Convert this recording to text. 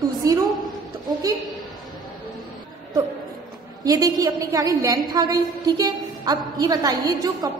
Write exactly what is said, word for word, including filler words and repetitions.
To zero. तो okay, तो ये देखिए अपनी क्या आ गई, लेंथ आ गई, ठीक है। अब ये बताइए जो कप।